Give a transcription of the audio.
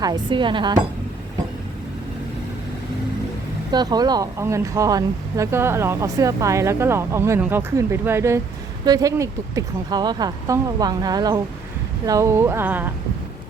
ขายเสื้อนะคะ ก็เขาหลอกเอาเงินทอน แล้วก็หลอกเอาเสื้อไป แล้วก็หลอกเอาเงินของเขาคืนไปด้วยด้วยเทคนิคตุกติกของเขาอะค่ะ ต้องระวังนะคะเรา